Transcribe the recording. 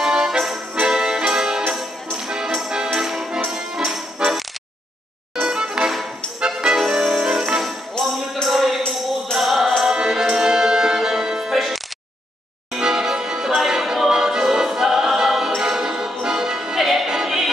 Помню тройку удалую, твою воду усталую.